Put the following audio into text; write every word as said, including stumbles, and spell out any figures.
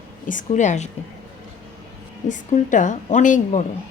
স্কুলে আসবে। স্কুলটা অনেক বড়।